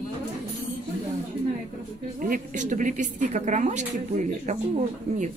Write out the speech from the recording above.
Чтобы лепестки как ромашки были, такого нет.